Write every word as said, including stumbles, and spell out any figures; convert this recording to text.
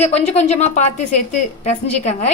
கொஞ்சம் கொஞ்சமாக பார்த்து சேர்த்து பிசைஞ்சிக்கோங்க.